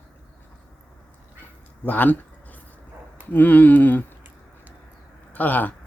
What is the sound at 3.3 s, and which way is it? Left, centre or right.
Speech, left.